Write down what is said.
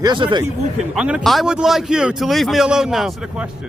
Here's the thing. I would like you to leave me alone now.